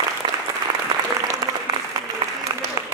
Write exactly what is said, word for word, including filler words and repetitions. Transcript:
We have one more piece for you this evening.